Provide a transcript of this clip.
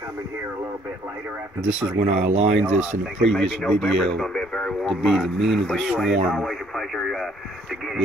This is when I aligned this in a previous video to be the mean of the swarm.